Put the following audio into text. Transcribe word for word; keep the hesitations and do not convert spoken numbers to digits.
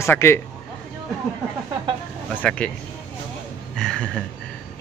Sake. O sake.